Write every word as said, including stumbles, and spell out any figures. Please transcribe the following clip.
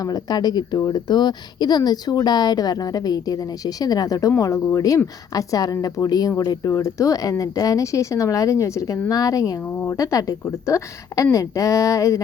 നമ്മൾ കടുകിട്ട് കൊടുത്തു. ഇതൊന്ന് ചൂടായിട്ട് വരണ വരെ വെയിറ്റ് ചെയ്തതിന് ശേഷം ഇതിനകത്തോട്ട് മുളക് പൊടിയും അച്ചാറിന്റെ പൊടിയും കൂടി ഇട്ട് കൊടുത്തു. എന്നിട്ട് അതിന് ശേഷം നമ്മൾ അരിഞ്ഞു വെച്ചിരിക്കുന്ന നാരങ്ങ അങ്ങോട്ട് തട്ടിക്കൊടുത്തു. എന്നിട്ട് ഇതിന.